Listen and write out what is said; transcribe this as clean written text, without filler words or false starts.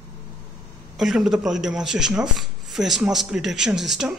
Welcome to the project demonstration of face mask detection system.